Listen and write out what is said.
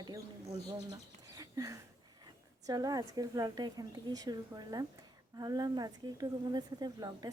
বলবো না। চলো আজকের ব্লগটা এখান থেকেই শুরু করলাম। ভাবলাম আজকে একটু তোমাদের সাথে ব্লগটা।